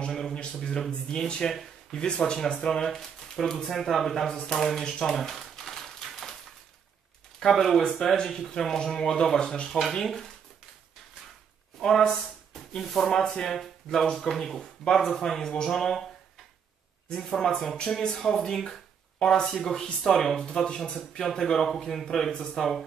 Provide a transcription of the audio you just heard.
Możemy również sobie zrobić zdjęcie i wysłać je na stronę producenta, aby tam zostało umieszczone. Kabel USB, dzięki któremu możemy ładować nasz Hövding, oraz informacje dla użytkowników. Bardzo fajnie złożoną, z informacją, czym jest Hövding oraz jego historią od 2005 roku, kiedy ten projekt został